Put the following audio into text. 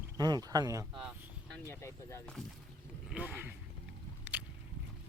છાનિયા. હા, છાનિયા ટાઈપ જ આવી. યોગી.